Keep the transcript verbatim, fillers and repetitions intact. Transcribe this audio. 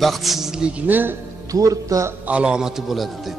Baxtsizlikni to'rtta alomati bo'ladi dedi.